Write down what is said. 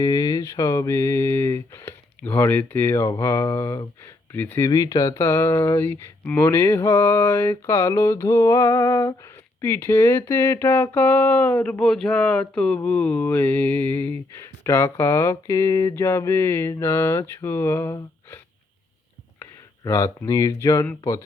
সবে। ঘরেতে অভাব, পৃথিবীটা তাই মনে হয় কালো ধোয়া, পিঠেতে টাকার বোঝা, তবু এই টাকাকে যাবে না ছোঁয়া। রাত নির্জন পথে।